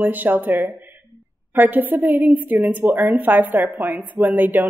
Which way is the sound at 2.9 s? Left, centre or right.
Right.